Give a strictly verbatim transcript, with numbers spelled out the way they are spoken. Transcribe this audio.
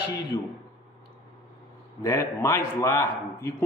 Gatilho, né, mais largo e com